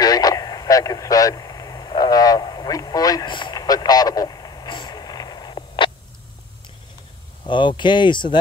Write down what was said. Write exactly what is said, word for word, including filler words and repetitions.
Jerry, back inside. Uh, weak voice, but audible. Okay, so that.